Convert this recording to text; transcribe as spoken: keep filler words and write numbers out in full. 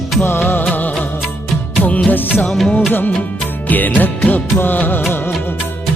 பா, உங்க சமூகம் எனக்கப்பா.